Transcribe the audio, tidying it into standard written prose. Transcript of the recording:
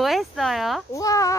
뭐 했어요? 우와.